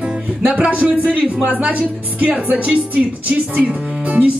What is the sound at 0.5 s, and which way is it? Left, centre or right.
Speech, right.